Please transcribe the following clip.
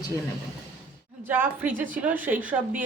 নেব। যা ফ্রিজে ছিল সেই সব দিয়ে।